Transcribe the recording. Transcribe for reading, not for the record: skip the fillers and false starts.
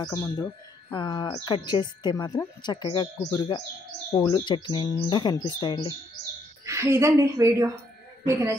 కాకముందు కట్ చేస్తే మాత్రం చక్కగా గుబురుగా పూలు చెట్టు నిండా కనిపిస్తాయండి. ఇదండి వీడియో. మీకు.